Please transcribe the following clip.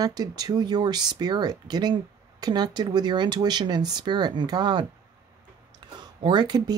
Connected to your spirit, getting connected with your intuition and spirit and God. Or it could be